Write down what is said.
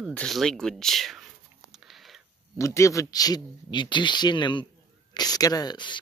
Language. Whatever you do see them.